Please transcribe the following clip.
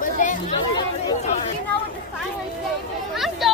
You know what the silence game is?